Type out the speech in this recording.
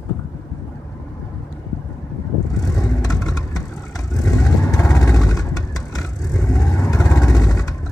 (no speech)